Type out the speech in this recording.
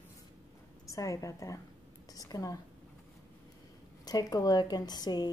Sorry about that. Just gonna take a look and see.